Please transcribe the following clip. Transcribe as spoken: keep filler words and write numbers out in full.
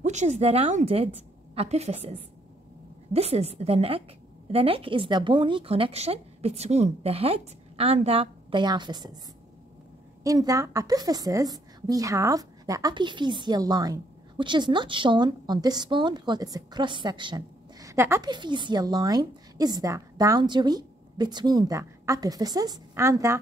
Which is the rounded epiphysis. This is the neck. The neck is the bony connection between the head and the diaphysis. In the epiphysis, we have the epiphyseal line, which is not shown on this bone because it's a cross-section. The epiphyseal line is the boundary between the epiphysis and the